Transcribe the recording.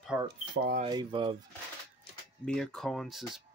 Part 5 of Mia Collins'